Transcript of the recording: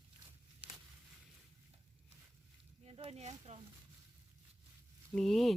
มี มี